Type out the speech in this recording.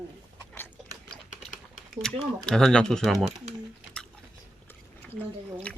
오징어 먹고. 양산장 소스를 한번.